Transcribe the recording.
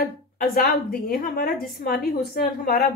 अज़ा दिए, हमारा जिस्मानी हुस्न, हमारा।